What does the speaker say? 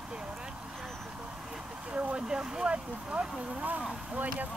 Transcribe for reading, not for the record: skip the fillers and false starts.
Tai uodeguoti tokie gražūs.